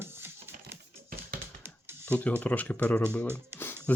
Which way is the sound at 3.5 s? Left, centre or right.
Right.